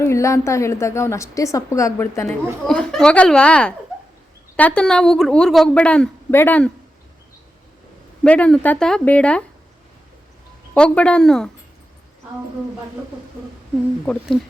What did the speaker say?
ಇಲ್ಲ ಅಂತ ಹೇಳಿದಾಗ ಅವನು ಅಷ್ಟೇ ಸಪ್ಪಗಾಗ್ಬಿಡ್ತಾನೆ. ಹೋಗಲ್ವಾ ತಾತನ? ಊರಿಗೆ ಹೋಗ್ಬೇಡ ಅನ್ನು, ಬೇಡ ಅನ್ನು, ಬೇಡ ಅನ್ನು ತಾತ, ಬೇಡ, ಹೋಗ್ಬೇಡ ಅನ್ನು. ಹ್ಞೂ, ಕೊಡ್ತೀನಿ.